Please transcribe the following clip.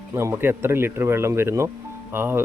നമുക്ക് എത്ര ലിറ്റർ വെള്ളം വരുന്നോ ആ.